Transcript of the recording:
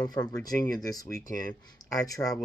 From Virginia this weekend. I traveled.